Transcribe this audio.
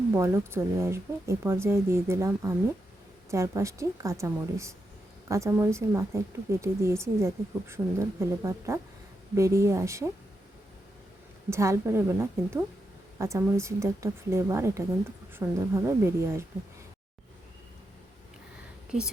বলক চলে আসবে। এ পর্যায়ে দিয়ে দিলাম আমি 4-5টি কাঁচামরিচ। কাঁচামরিচের মাথা একটু কেটে দিয়েছি যাতে খুব সুন্দর ফ্লেভারটা বেরিয়ে আসে। ঝাল বেরোবে না, কিন্তু কাঁচামরিচের যে একটা ফ্লেভার, এটা কিন্তু খুব সুন্দরভাবে বেরিয়ে আসবে। কিছু।